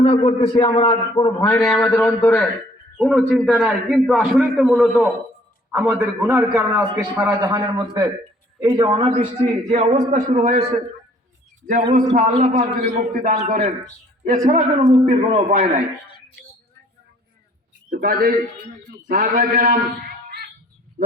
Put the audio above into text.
গুনাহ করতেছি আমরা, কোনো ভয় নাই আমাদের অন্তরে, কোনো চিন্তা নাই। কিন্তু আসলেই তো মূলত আমাদের গুনার কারণে আজকে সারা জাহানের মধ্যে এই যে অনাবৃষ্টি যে অবস্থা শুরু হয়েছে, যে অবস্থা, আল্লাহ পাক যদি মুক্তি দান করেন, এছাড়া কোনো মুক্তির কোনো উপায় নাই। তো কাজেই সাহাবায়ে কেরাম।